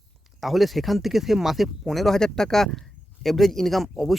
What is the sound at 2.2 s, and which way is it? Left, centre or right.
Speech, centre.